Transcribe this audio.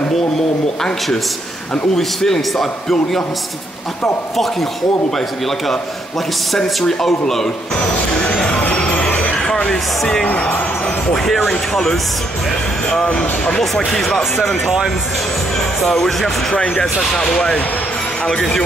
More and more and more anxious, and all these feelings started building up. I felt fucking horrible, basically, like a sensory overload. I'm currently seeing or hearing colours. I've lost my keys about 7 times, so we're just gonna have to train, get a session out of the way, and I'll give you